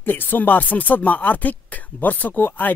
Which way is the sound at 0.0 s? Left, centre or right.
Left.